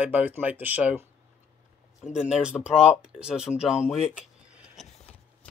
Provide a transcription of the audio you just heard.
They both make the show. And then there's the prop. It says from John Wick.